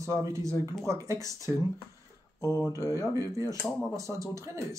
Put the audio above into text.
Und zwar habe ich diese Glurak X-Tin. Und ja, wir schauen mal, was da so drin ist.